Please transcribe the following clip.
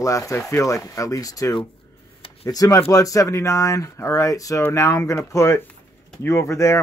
Left, I feel like at least two. It's in My Blood 79. All right, so now I'm going to put you over there.